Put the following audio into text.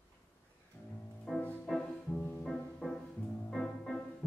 (no speech)